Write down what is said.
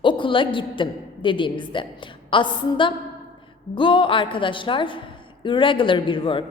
Okula gittim dediğimizde. Aslında go arkadaşlar, irregular bir verb.